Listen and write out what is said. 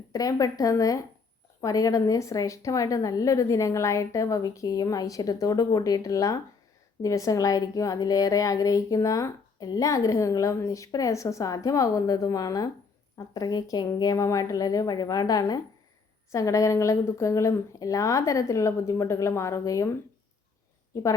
എത്രയും പെട്ടെന്ന് മറികടന്ന് ശ്രേഷ്ഠമായിട്ട് നല്ലൊരു ദിനങ്ങളായിട്ട് ഭവിക്കുകയും ഐശ്വര്യത്തോട് കൂടിയിട്ടുള്ള ദിവസങ്ങളായിരിക്കും. അതിലേറെ ആഗ്രഹിക്കുന്ന എല്ലാ ആഗ്രഹങ്ങളും നിഷ്പ്രയാസം സാധ്യമാകുന്നതുമാണ്. അത്രയ്ക്ക് കെങ്കേമമായിട്ടുള്ളൊരു വഴിപാടാണ്. സങ്കടകരങ്ങളും ദുഃഖങ്ങളും എല്ലാ തരത്തിലുള്ള ബുദ്ധിമുട്ടുകളും മാറുകയും ഈ.